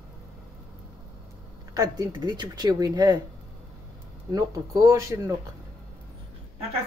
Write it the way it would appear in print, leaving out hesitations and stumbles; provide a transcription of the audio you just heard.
قادين تقدي تبتشيوين ها نوقب كلشي النوقب.